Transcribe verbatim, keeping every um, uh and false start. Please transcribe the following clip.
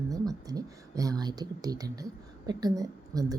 മത്തന് വേവായിട്ട് കിട്ടിയിട്ടുണ്ട്. പെട്ടെന്ന് വെന്ത്.